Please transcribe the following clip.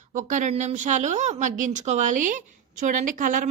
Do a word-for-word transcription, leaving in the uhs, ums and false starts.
ఒక రెండు నిమిషాలు మగ్గించుకోవాలి. చూడండి, కలర్.